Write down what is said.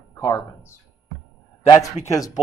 carbons. That's because